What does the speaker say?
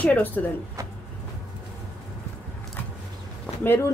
Shade వస్తుందండి, maroon.